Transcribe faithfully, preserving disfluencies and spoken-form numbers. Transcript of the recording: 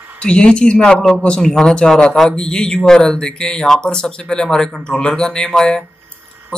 तो यही चीज़ मैं आप लोगों को समझाना चाह रहा था कि ये U R L देखें, यहाँ पर सबसे पहले हमारे कंट्रोलर का नेम आया है।